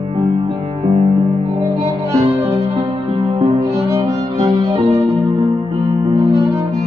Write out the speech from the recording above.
(no speech)